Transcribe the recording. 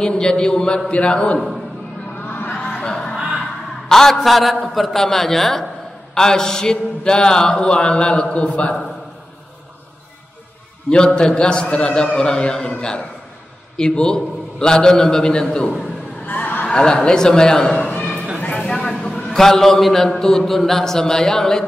Ingin jadi umat Firaun? Nah. Syarat pertamanya, asyidda'u 'alal kufar. Nyo tegas terhadap orang yang ingkar. Ibu, lah ado nan baminantu? Alah, lai sumbayang? Kalau minantu tu ndak sumbayang, lai